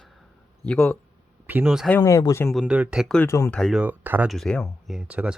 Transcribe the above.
이거 비누 사용해 보신 분들 댓글 좀 달아주세요. 예, 제가.